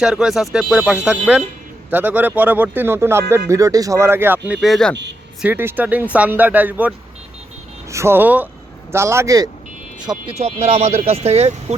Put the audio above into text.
Share করে subscribe করে পাশে থাকবেন, যাতে করে পরবর্তী নতুন আপডেট ভিডিওটি সবার আগে আপনি পেয়ে যান। সিট স্টার্টিং, চান্দা, ড্যাশবোর্ড সহ যা লাগে সব কিছু আপনারা আমাদের কাছ থেকে।